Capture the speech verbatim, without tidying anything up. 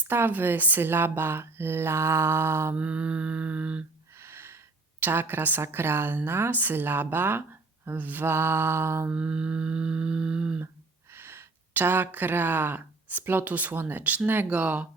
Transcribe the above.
Stawy, sylaba lam. Czakra sakralna, sylaba wam. Czakra splotu słonecznego.